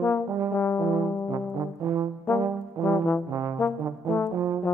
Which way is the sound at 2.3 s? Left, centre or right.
Left.